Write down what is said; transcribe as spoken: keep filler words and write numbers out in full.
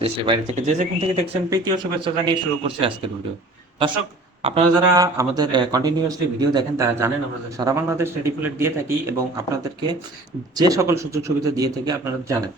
দেশের বাইরে থেকে যে যেখান থেকে দেখছেন, প্রীতি ও শুভেচ্ছা জানিয়ে শুরু করছি আজকের ভিডিও। দর্শক, আপনারা যারা আমাদের কন্টিনিউয়াসলি ভিডিও দেখেন তারা জানেন আমরা সারা বাংলাদেশ রেডি ফ্ল্যাট দিয়ে থাকি এবং আপনাদেরকে যে সকল সুযোগ সুবিধা দিয়ে থাকি আপনারা জানেন।